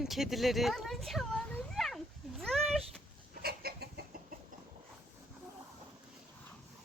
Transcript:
Kedileri. Alacağım, alacağım. Dur.